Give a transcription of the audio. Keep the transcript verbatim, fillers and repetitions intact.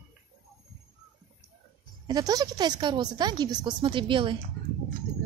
Это тоже китайская роза, да, гибискус? Смотри, белый.